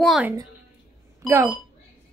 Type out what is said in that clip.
1, go.